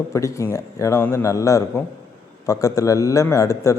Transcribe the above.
பிடிக்குங்க. இடம் வந்து நல்லா இருக்கும். பக்கத்தில் எல்லாமே அடுத்தடுத்த.